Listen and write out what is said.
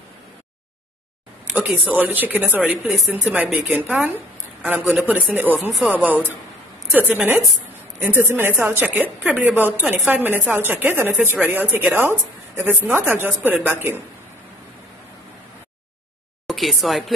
Okay, so all the chicken is already placed into my baking pan, and I'm going to put this in the oven for about 30 minutes. In 30 minutes I'll check it. Probably about 25 minutes I'll check it, and if it's ready I'll take it out. If it's not, I'll just put it back in. Okay, so I